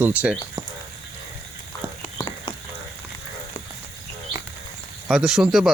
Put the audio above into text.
তুলছে। হয়তো শুনতে।